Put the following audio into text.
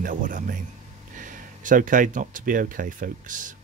Know what I mean. It's okay not to be okay, folks.